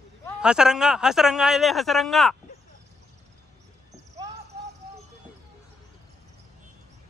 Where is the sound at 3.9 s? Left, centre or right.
Centre.